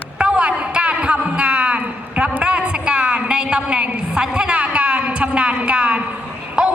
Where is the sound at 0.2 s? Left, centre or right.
Right.